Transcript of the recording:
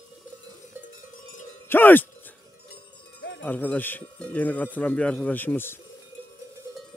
Çöst! Arkadaş, yeni katılan bir arkadaşımız.